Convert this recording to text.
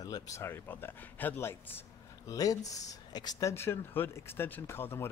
Lips, sorry about that. Headlights, lids, extension, hood extension, call them whatever.